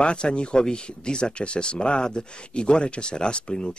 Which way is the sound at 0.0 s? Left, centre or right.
Left.